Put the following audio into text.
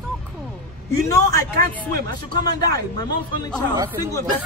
You know I can't swim. I should come and die. My mom's only child, single.